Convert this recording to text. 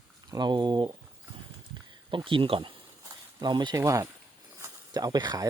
เรา ต้องกินก่อน เราไม่ใช่ว่า จะเอาไปขาย